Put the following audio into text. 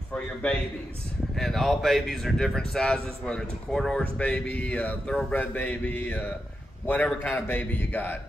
For your babies. And all babies are different sizes, whether it's a quarter horse baby, a thoroughbred baby, whatever kind of baby you got.